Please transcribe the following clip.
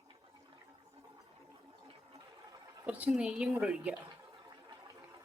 കുറച്ച് നെയ്യും കൂടെ ഒഴിക്കുക.